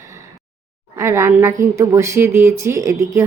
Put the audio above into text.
আর রান্না কিন্তু বসিয়ে দিয়েছি। এদিকে।